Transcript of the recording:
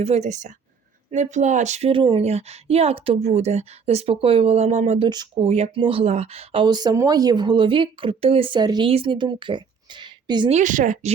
Дивитися. Не плач, Віруня, як то буде, заспокоювала мама дочку, як могла, а у самої в голові крутилися різні думки. Пізніше.